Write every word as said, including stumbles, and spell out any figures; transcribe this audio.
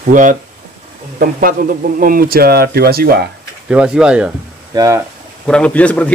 Buat tempat untuk memuja Dewa Siwa. Dewa Siwa ya. Ya, kurang lebihnya seperti.